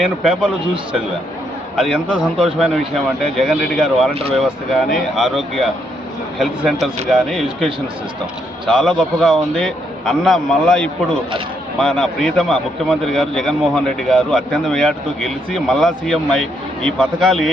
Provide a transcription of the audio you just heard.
నేను పేపర్లు చూసి చదివాను. అది ఎంత సంతోషమైన విషయం అంటే జగన్ రెడ్డి గారు వాలంటీర్ వ్యవస్థ కానీ, ఆరోగ్య హెల్త్ సెంటర్స్ కానీ, ఎడ్యుకేషన్ సిస్టమ్ చాలా గొప్పగా ఉంది. అన్న మళ్ళా ఇప్పుడు మన ప్రియతమ ముఖ్యమంత్రి గారు జగన్మోహన్ రెడ్డి గారు అత్యంత మెజార్టీతో గెలిచి మళ్ళా సీఎం అయి ఈ పథకాలు.